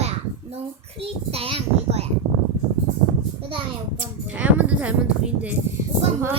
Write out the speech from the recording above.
넌 크리스타양 이거야. 그 다음에 오빠 뭐야? 다이아몬드 닮은 돌인데. 오빠 뭐야?